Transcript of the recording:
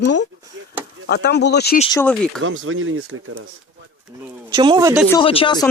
Одну, а там було шість чоловік. Вам звонили несколько раз. Чому ви до цього часу